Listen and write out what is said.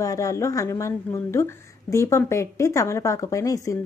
వారాల్లో హనుమాన్ ముందు దీపం పెట్టి తమలపాకు పైన ఈ.